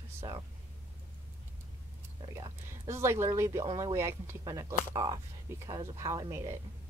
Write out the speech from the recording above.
So there we go. This is like literally the only way I can take my necklace off because of how I made it.